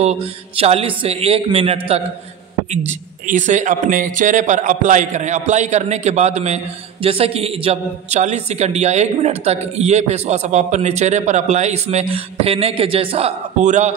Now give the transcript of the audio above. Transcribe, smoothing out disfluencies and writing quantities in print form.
40 से 1 मिनट तक इसे अपने चेहरे पर अप्लाई करें। अप्लाई करने के बाद में जैसे कि जब 40 सेकंड या 1 मिनट तक ये फेस वॉश आप अपने चेहरे पर अप्लाई, इसमें फेने के जैसा पूरा।